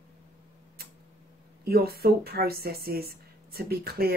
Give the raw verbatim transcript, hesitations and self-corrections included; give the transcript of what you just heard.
your thought processes to be clear.